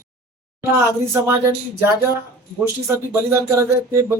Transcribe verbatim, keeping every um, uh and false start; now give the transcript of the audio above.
आगरी समाजाने ज्या ज्या गोष्टीसाठी बलिदान करायचं आहे ते.